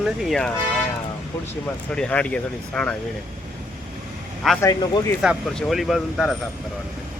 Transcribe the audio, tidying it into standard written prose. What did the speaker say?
નથી અહીંયા ખુરશીમાં થોડી હાંડીએ, થોડી સાણા વીણે. આ સાઈડનો ગોગી સાફ કરશે, ઓલી બાજુ તારા સાફ કરવાનો છે.